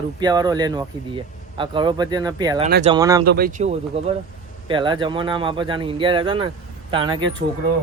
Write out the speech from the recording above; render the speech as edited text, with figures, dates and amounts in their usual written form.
રૂપિયાવાળો લે નોખી દઈએ. આ કરોડપતિ. અને પહેલાંના જમાનામાં તો ભાઈ કેવું હતું ખબર? પહેલાં જમાનામાં આપણે જાણે ઇન્ડિયા રહેતા ને, તાણા કે છોકરો.